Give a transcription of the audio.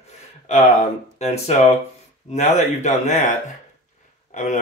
And so now that you've done that, I'm going to